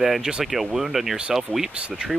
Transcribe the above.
Then just like your wound on yourself weeps, the tree